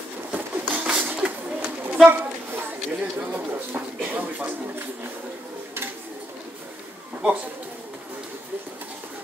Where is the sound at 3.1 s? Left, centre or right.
Right.